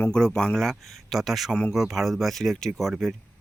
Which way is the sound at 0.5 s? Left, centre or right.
Centre.